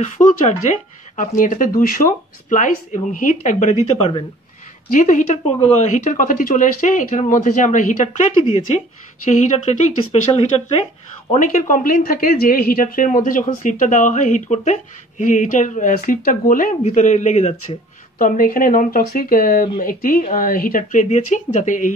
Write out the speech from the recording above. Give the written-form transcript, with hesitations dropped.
ফুল চার্জে আপনি এটাতে 200 স্প্লাইস এবং হিট একবারে দিতে পারবেন। যেহেতু হিটার কথাটি চলে এসেছে, এটার মধ্যে যে আমরা হিটার ট্রেটি দিয়েছি সেই হিটার ট্রেটি একটি special heater tray. অনেকের কমপ্লেন থাকে যে হিটার ট্রের মধ্যে যখন স্লিপটা দেওয়া হয় হিট করতে, হিটার স্লিপটা গলে ভিতরে লেগে যাচ্ছে। তো আমরা এখানে নন টক্সিক একটি হিটার ট্রে দিয়েছি যাতে এই